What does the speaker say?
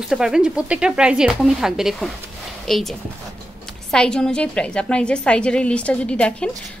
বুঝতে পারবেন যে প্রত্যেকটা প্রাইস এরকমই থাকবে। দেখুন এই যে সাইজ অনুযায়ী প্রাইস। আপনার এই যে সাইজের এই লিস্টটা যদি দেখেন।